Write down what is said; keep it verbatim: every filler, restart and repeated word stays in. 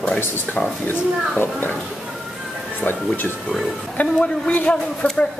Bryce's coffee is bubbling. It's like witch's brew. And what are we having for breakfast?